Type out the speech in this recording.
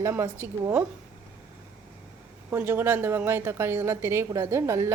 நல்லா மசிச்சுக்குவோம். கொஞ்சம் கூட அந்த வெங்காயம் தக்காளி இதெல்லாம் தெரியக்கூடாது. நல்லா.